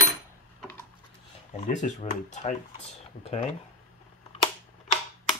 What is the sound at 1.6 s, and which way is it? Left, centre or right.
Speech, left.